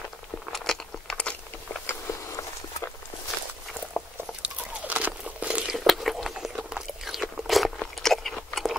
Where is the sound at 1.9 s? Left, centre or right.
Left.